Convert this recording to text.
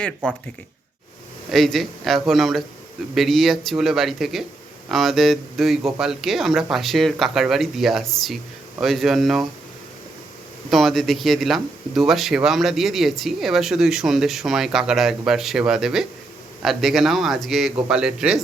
এরপর থেকে। এই যে এখন আমরা বেরিয়ে যাচ্ছি বলে বাড়ি থেকে আমাদের দুই গোপালকে আমরা পাশের কাকার বাড়ি দিয়ে আসছি, ওই জন্য তোমাদের দেখিয়ে দিলাম। দুবার সেবা আমরা দিয়ে দিয়েছি, এবার শুধু ওই সন্ধ্যের সময় কাকারা একবার সেবা দেবে। আর দেখে নাও আজকে গোপালের ড্রেস।